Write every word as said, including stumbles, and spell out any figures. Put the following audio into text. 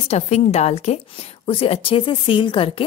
Stuffing डाल के उसे अच्छे से सील करके।